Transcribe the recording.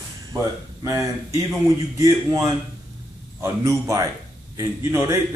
But man, even when you get one, a new bike, and you know, they